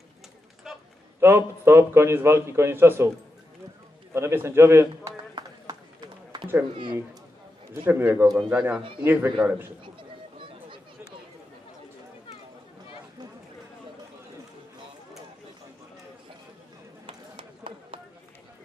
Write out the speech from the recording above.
Stop, stop, koniec walki, koniec czasu. Panowie sędziowie. I życzę miłego oglądania i niech wygra lepszy.